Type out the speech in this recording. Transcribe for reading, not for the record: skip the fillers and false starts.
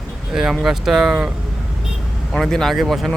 এই আম গাছটা অনেকদিন আগে বসানো।